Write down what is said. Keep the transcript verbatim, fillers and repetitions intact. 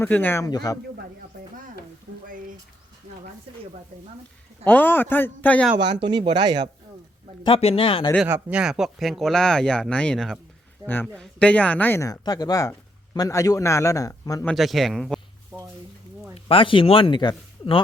มันคืองามอยู่ครับ อยู่บัดนี้เอาไปมาปลูกไอ้หญ้าหวานอิสราเอลบัดไปมามัน อ๋อถ้าถ้าหญ้าหวานตัวนี้บ่ได้ครับ เออบัดนี้ ถ้าเป็นหญ้าไหนเด้อครับหญ้าพวกแพงโกล่าหญ้าในนะครับ งาม แต่หญ้าในน่ะ ถ้าเกิดว่ามันอายุนานแล้วน่ะ มันมันจะแข็ง ปล่อยงัว ป้าขี้ง่วนนี่ก็เนาะ